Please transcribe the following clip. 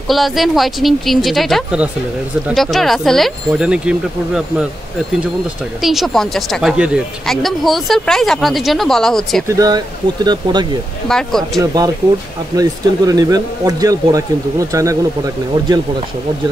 Collagen whitening cream যেটা, এটা doctor রাসেলের। হোয়াইটেনিং ক্রিমটা পড়বে আপনার 350 টাকা। 350 টাকা পাইকারি রেট, একদম হোলসেল প্রাইস আপনাদের জন্য বলা হচ্ছে। প্রতিটা প্রোডাক্টের বারকোড, আপনার বারকোড আপনার স্ক্যান করে নেবেন। অরিজিনাল প্রোডাক্ট কিন্তু, কোনো চায়না কোনো প্রোডাক্ট নেই, অরিজিনাল প্রোডাক্ট সব অরিজিনাল।